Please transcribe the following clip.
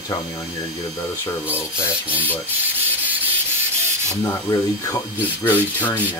Tell me on here to get a better servo, fast one, but I'm not really turning.